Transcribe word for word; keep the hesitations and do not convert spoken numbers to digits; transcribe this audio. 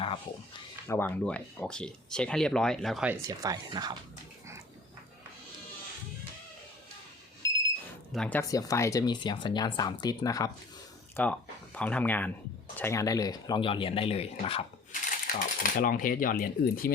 นะครับผมระวังด้วยโอเค เช็คให้เรียบร้อยแล้วค่อยเสียบไฟนะครับ หลังจากเสียบไฟจะมีเสียงสัญญาณสามติดนะครับ ก็พร้อมทำงานใช้งานได้เลย ลองหยอดเหรียญได้เลยนะครับ ก็ผมจะลอง test หยอดเหรียญอื่นที่